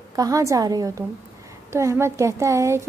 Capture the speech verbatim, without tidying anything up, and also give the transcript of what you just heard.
कहाँ जा रहे हो तुम? तो अहमद कहता है कि।